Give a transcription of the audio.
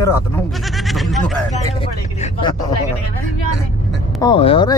रात नू होगी। दोनों है। हाँ यार।